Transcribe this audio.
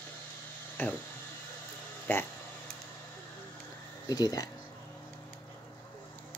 Oh, that. We do that.